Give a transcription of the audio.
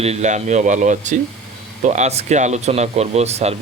আলহামদুলিল্লাহ, আমিও ভালো আছি। তো আজকে আলোচনা করব।